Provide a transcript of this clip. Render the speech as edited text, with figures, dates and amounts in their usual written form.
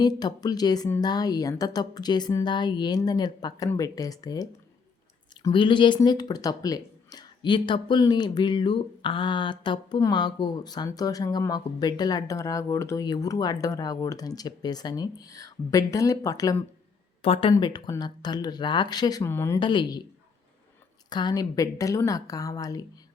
తప్పులు చేసిందా, ఎంత తప్పు చేసిందా ఏందనేది పక్కన పెట్టేస్తే వీళ్ళు చేసింది ఇప్పుడు తప్పులే. ఈ తప్పుల్ని వీళ్ళు ఆ తప్పు మాకు సంతోషంగా మాకు బిడ్డలు అడ్డం రాకూడదు, ఎవరు అడ్డం రాకూడదు అని చెప్పేసి అని బిడ్డల్ని పొట్టన పెట్టుకున్న తల్లు రాక్షసి ముండలు ఇవి. కానీ బిడ్డలు నాకు కావాలి.